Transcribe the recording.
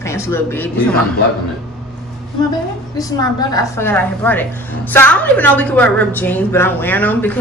Pants a little bit. This is my black on it. My bad. This is my black. I forgot I had brought it. So I don't even know we could wear ripped jeans, but I'm wearing them because.